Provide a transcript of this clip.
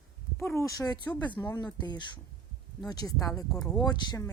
Порушує цю безмовну тишу. Ночі стали коротшими.